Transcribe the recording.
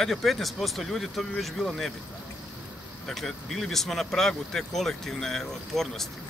Radi o 15% ljudi, to bi već bilo nebitno. Dakle, bili bismo na pragu te kolektivne otpornosti.